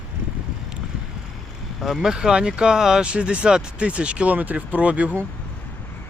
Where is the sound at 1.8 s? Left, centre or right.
Centre.